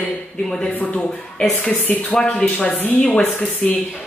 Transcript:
Des modèles photos, est-ce que c'est toi qui les choisis ou est-ce que c'est